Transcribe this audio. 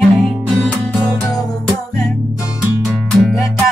Verloren.